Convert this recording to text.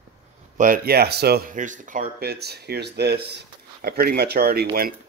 But yeah, so here's the carpets. Here's this. I pretty much already went.